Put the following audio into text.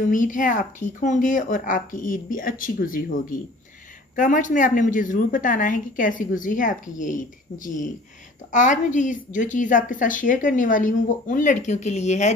उम्मीद है आप ठीक होंगे और आपकी ईद भी अच्छी गुजरी होगी। कमेंट्स में आपने मुझे ज़रूर बताना है कि कैसी गुजरी है आपकी ये ईद। जी तो आज मैं जो चीज़ आपके साथ शेयर करने वाली हूँ वो उन लड़कियों के लिए है।